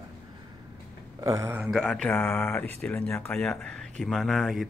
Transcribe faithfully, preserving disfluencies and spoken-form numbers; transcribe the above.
Uh, nggak ada istilahnya kayak gimana gitu.